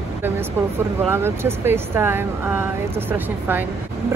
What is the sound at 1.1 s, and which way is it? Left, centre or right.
Speech, centre.